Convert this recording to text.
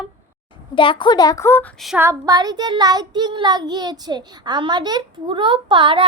দেখো দেখো, সব বাড়িতে লাইটিং লাগিয়েছে, আমাদের পুরো পাড়া।